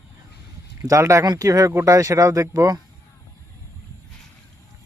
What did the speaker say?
জালটা এখন কীভাবে গোটায় সেটাও দেখবো।